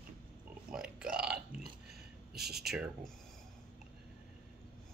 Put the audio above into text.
Oh my God, this is terrible.